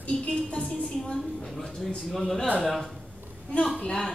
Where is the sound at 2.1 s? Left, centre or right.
Centre.